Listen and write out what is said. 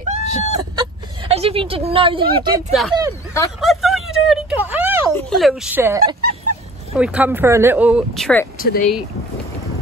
As if you didn't know that you did that. I thought you'd already got out. Little shit. We've come for a little trip to the